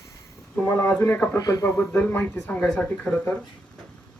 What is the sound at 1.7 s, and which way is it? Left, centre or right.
Speech, left.